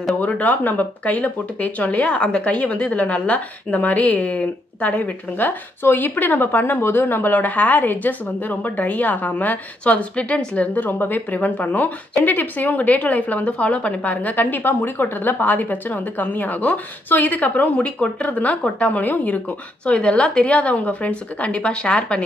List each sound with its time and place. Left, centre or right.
0.2 s speech: left
19.8 s a woman's voice: left